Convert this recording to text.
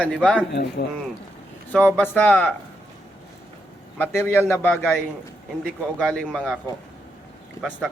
Di ba? Opo. So basta material na bagay, hindi ko ugaling mangako. Basta.